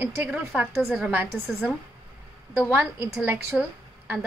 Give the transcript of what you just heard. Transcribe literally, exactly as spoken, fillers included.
Integral factors in Romanticism, the one intellectual and the